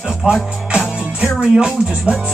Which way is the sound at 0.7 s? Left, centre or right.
Centre.